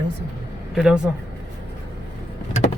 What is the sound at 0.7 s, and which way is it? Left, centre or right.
Speech, centre.